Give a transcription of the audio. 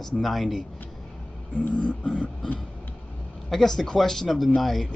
It's 90. I guess the question of the night